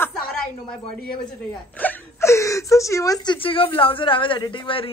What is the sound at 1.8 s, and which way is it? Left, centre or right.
Whimper, centre.